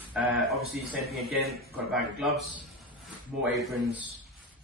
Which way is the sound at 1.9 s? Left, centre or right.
Centre.